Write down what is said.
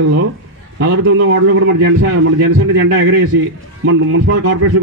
49వ వార్డులో కూడా మన జనసేన జెండా ఎగరేసి మన మున్సిపల్ కార్పొరేషన్.